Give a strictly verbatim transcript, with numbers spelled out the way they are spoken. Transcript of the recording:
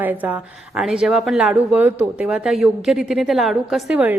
आणि जेव्हा आपण लाडू वळतो तेव्हा त्या योग्य रीतीने ते लाडू कसे वळले.